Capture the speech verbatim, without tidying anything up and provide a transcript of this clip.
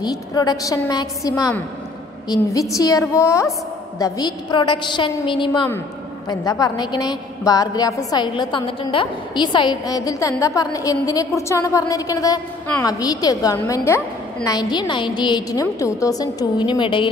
Wheat production maximum. In which year was the wheat production minimum? അപ്പോൾ എന്താ പറഞ്ഞേക്കണേ? Bar graph സൈഡിൽ തന്നിട്ടുണ്ട്. ഈ സൈഡ് ഇതിൽ എന്താ പറഞ്ഞ, എന്തിനെ കുറിച്ചാണ് പറഞ്ഞിരിക്കുന്നത്? ആ wheat government nineteen ninety എയ്റ്റിനും two thousand ടൂവിനും ഇടയിൽ.